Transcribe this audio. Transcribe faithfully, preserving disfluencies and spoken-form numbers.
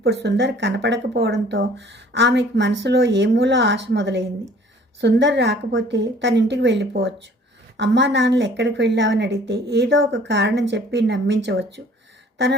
ఇప్పుడు సుందర్ కనపడకపోవడంతో ఆమెకు మనసులో ఏ మూలో ఆశ మొదలైంది. సుందర్ రాకపోతే తన ఇంటికి వెళ్ళిపోవచ్చు. అమ్మా నాన్నలు ఎక్కడికి వెళ్ళావని అడిగితే ఏదో ఒక కారణం చెప్పి నమ్మించవచ్చు. తన.